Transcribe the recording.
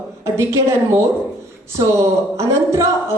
A decade and more. So ಅನಂತರ.